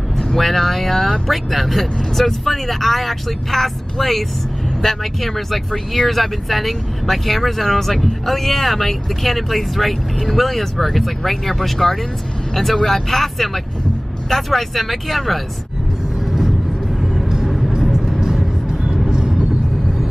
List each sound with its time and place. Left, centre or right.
0.3 s speech: centre
16.3 s vehicle: centre
18.2 s music: centre
19.0 s vehicle: centre